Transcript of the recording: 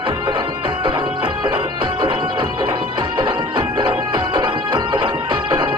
(no speech)